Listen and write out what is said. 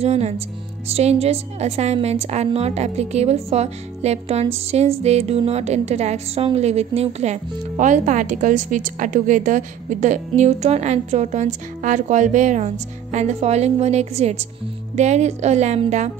Resonance. Strange's assignments are not applicable for leptons since they do not interact strongly with nuclei. All particles which are together with the neutron and protons are called baryons, and the following one exists. There is a lambda.